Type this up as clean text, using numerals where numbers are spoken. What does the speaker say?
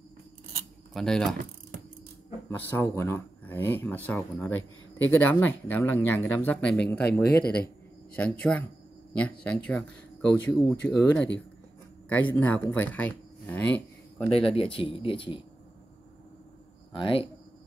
Còn đây là mặt sau của nó. Đấy, mặt sau của nó đây. Thì cái đám này, đám lằng nhằng, cái đám rắc này mình cũng thay mới hết rồi đây. Sáng choang nhá, sáng choang. Cầu chữ U chữ ớ này thì cái nào cũng phải thay. Đấy. Còn đây là địa chỉ. Đấy.